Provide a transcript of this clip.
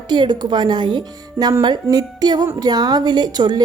മാറ്റിയെടുക്കുവാനായി നമ്മൾ നിത്യവും രാവിലെ.